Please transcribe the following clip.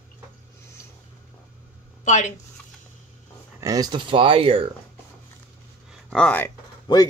Fighting. And it's the fire. Alright, we